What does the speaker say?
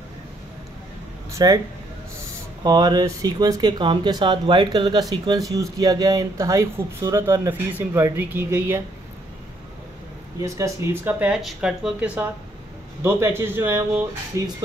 Thread और sequence के काम के साथ वाइट कलर का सीक्वेंस यूज़ किया गया है। इंतहाई खूबसूरत और नफीस एम्ब्रॉयडरी की गई है। ये इसका स्लीव्स का patch cut work के साथ, दो पैचेस जो हैं वो स्लीव्स पर।